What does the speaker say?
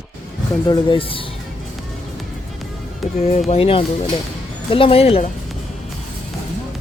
കണ്ടോളൂ ഗൈസ്, ഇത് വൈനാന്ന് തോന്നുന്നു അല്ലേ? ഇതെല്ലാം വൈനല്ലേടാ?